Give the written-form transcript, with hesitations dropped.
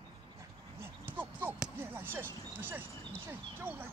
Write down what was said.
Yeah, go, yeah, like shesh, shesh, shesh, like.